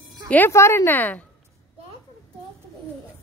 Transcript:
A for என்ன?